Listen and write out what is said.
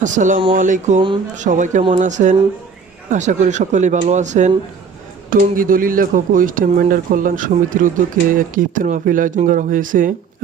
আসসালামু আলাইকুম, সবাই কেমন আছেন? আশা করি সকলেই ভালো আছেন। টঙ্গী দলিল লেখক ও স্ট্যাম্প ভেন্ডার কল্যাণ সমিতির উদ্যোগে একটি ইফতার মাহফিল আয়োজন করা হয়েছে।